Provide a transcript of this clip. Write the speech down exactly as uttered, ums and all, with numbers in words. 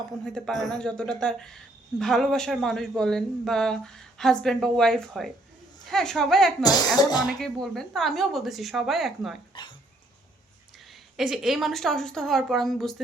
আপন হইতে পারে না যতটা তার ভালোবাসার মানুষ বলেন বা হাজব্যান্ড বা ওয়াইফ হয়। হ্যাঁ, সবাই এক নয়, এখন অনেকেই বলবেন, তো আমিও বলতেছি সবাই এক নয়। এই যে এই মানুষটা অসুস্থ হওয়ার পর আমি বুঝতে।